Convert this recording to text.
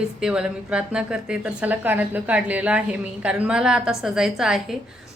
देवाला मी प्रार्थना करते. तर चला, कानातलं काढलेलं आहे मी, कारण मला आता सजायचं आहे.